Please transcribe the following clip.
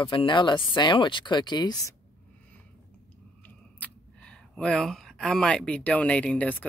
Vanilla sandwich cookies. Well, I might be donating this.